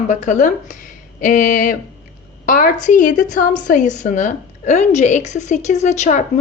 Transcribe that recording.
Bakalım. Artı 7 tam sayısını önce eksi 8 ile çarpmış.